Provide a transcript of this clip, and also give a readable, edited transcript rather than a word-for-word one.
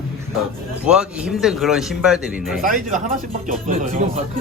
구하기 힘든 그런 신발들이네. 사이즈가 하나씩밖에 없어서. 지금 다.